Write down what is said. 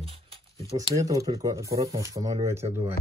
И после этого только аккуратно устанавливаете одуванчик.